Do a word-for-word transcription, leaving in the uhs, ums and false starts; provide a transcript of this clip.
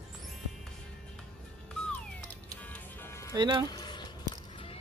អីហ្នឹង?